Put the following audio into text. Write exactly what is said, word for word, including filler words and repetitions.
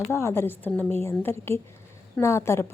ఆదరిస్తున్న మీ అందరికీ నా తరపు.